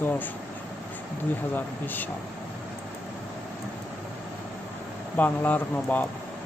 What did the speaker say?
10, 2020 সাল। বাংলার নবাব।